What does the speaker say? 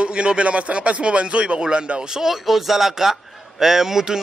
Okende komela masanga mpasi mo banzoi bakolanda yo. So ozalaka mutu.